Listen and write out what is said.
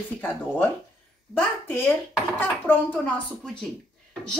Liquidificador, bater e tá pronto o nosso pudim.